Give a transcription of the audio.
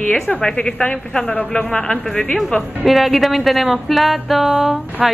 Y eso, parece que están empezando los vlogmas antes de tiempo. Mira, aquí también tenemos platos. Hay